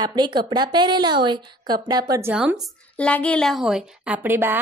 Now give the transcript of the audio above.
આપણે કપડાં પહેરેલા હોય, કપડાં પર જર્મ્સ લાગેલા હોય, આપણે બહાર.